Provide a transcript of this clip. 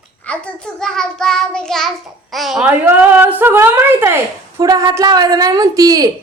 आता तुका हात. अयो, सगळं माहित आहे. पुढं हात लावायचा नाही म्हणती.